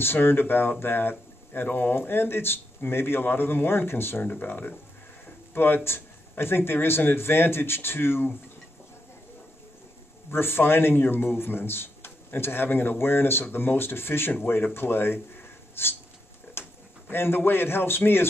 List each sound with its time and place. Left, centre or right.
0.0 s speech: left
10.3 s speech: left
17.1 s speech: left